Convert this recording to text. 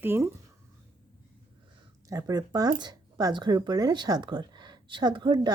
3, তারপরে 5, 5 ঘরের উপরে লাইনে 7 ঘর, 7 ঘর।